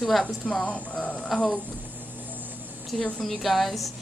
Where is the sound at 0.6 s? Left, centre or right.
Left.